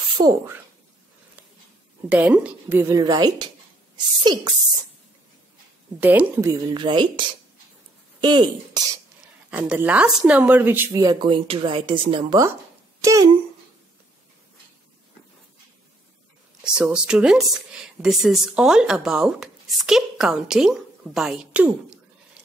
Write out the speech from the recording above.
4. Then we will write 6. Then we will write 8. And the last number which we are going to write is number 10. So students, this is all about skip counting by 2.